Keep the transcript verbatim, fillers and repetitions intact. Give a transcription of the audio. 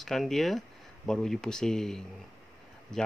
Dia, baru you pusing.